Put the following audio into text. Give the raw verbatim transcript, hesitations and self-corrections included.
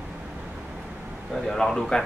ก็เดี๋ยวลองดูกัน